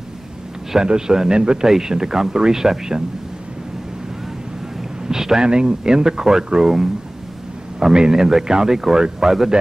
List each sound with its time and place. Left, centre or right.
0.8 s speech: right
5.0 s a sound: centre
5.4 s speech: right; by 9.5 s centre